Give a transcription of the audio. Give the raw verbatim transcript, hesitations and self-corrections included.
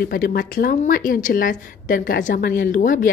Daripada matlamat yang jelas dan keazaman yang luar biasa.